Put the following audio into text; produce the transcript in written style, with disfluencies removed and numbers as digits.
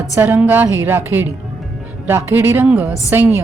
आजचा रंग आहे राखेडी. राखेडी रंग संयम.